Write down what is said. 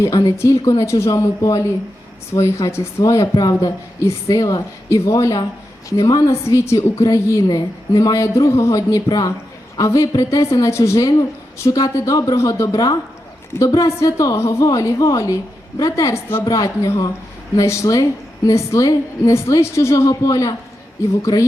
А не тільки на чужому полі. В своїй хаті своя правда, і сила, і воля. Нема на світі України, немає другого Дніпра. А ви претеся на чужину шукати доброго добра, добра святого, волі, волі, братерства братнього. Найшли, несли, несли з чужого поля і в Україну.